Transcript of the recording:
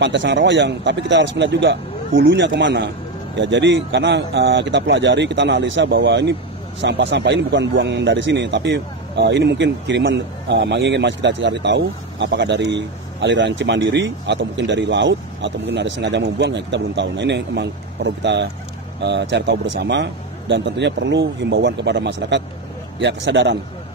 Pantai Sangrawayang, tapi kita harus melihat juga hulunya kemana. Ya, jadi karena kita pelajari, kita analisa bahwa ini sampah-sampah ini bukan buang dari sini, tapi ini mungkin kiriman, ingin masih kita cari tahu apakah dari aliran Cimandiri atau mungkin dari laut atau mungkin ada sengaja membuang, ya kita belum tahu. Nah, ini memang perlu kita cari tahu bersama dan tentunya perlu himbauan kepada masyarakat, ya kesadaran.